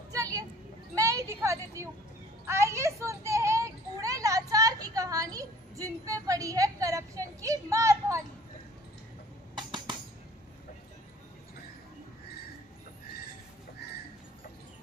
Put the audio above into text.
चलिए मैं ही दिखा देती हूँ। आइए सुनते हैं एक बूढ़े लाचार की कहानी जिन पे पड़ी है करप्शन की मार भारी।